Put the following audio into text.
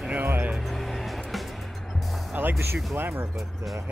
You know, I like to shoot glamour, but